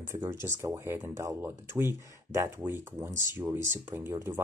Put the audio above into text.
Configure, just go ahead and download the tweak. That week, once you respring your device.